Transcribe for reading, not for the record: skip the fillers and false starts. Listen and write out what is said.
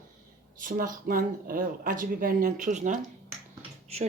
Sumakla, acı biberle, tuzla. Şöyle.